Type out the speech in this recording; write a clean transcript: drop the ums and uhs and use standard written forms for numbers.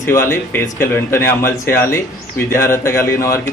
ఇవ్వాలి, pay scale వెంటనే అమలు చేయాలి, విద్యార్హత కలిగిన వారికి.